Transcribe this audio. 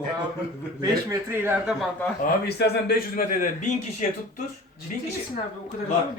Abi 5 metre ileride bant abi. Abi istersen 500 metrede 1000 kişiye tuttur. 1000 kişi. Ciddi misin abi? O kadar hızlı mı?